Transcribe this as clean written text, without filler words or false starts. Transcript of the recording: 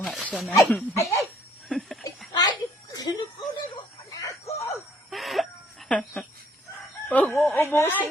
Siya na. Ay, ay! Ay, ay! Kinukunan mo pala ako! Huwag mo ubusin.